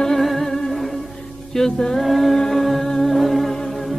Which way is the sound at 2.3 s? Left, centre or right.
Centre.